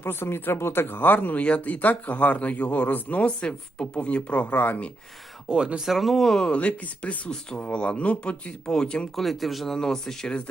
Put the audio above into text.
Просто мені треба було так гарно, я і так гарно його розносив по повній програмі. От, но все одно липкість присутствувала. Ну, потім, коли ти вже наносиш через